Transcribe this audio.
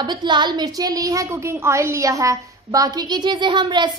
साबुत लाल मिर्चें ली हैं, कुकिंग ऑयल लिया है। बाकी की चीजें हम।